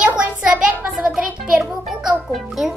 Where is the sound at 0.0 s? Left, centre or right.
Centre.